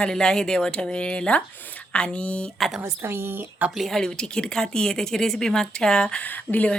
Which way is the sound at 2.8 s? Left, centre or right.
Right.